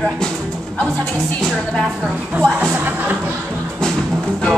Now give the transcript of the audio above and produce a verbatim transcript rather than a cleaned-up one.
I was having a seizure in the bathroom. What?